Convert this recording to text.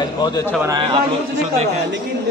बहुत ही अच्छा बना है, आप लोग इसको देखें।